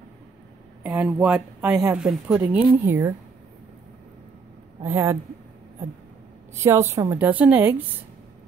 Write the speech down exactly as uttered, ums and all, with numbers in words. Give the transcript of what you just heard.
And what I have been putting in here, I had shells from a dozen eggs.